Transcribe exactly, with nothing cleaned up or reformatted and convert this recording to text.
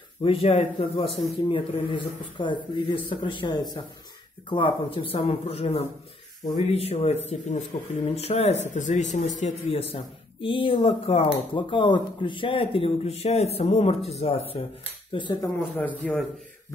Выезжает на два сантиметра или запускает, или сокращается клапан, тем самым пружина увеличивает степень отскока или уменьшается, это в зависимости от веса. И локаут. Локаут включает или выключает саму амортизацию. То есть это можно сделать.